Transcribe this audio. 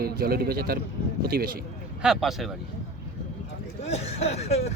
জলে ডুবেছে তার প্রতিবেশী? হ্যাঁ, পাশের বাড়ি।